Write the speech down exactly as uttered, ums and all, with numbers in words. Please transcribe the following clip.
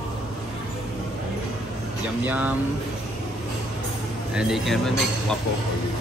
Yum yum. And they can even make waffle for you.